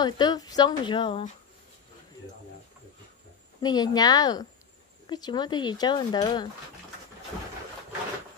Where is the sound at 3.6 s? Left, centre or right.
Centre.